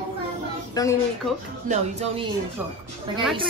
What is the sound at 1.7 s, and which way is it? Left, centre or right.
Speech, centre.